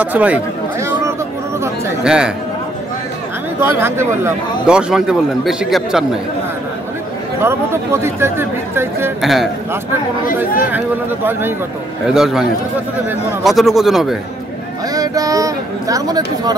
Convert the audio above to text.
আচ্ছা ভাই, হ্যাঁ আমি 10 ভাঙতে বললাম। 10 ভাঙতে বললেন, বেশি গ্যাপ চান নাই। সর্বত 25 চাইছে, 20 চাইছে, হ্যাঁ লাস্টে 15 চাইছে। আমি বললাম যে 10 ভাঙি কত? 10 ভাঙে কতটুকু ওজন হবে? এটা 4 মণ একটু।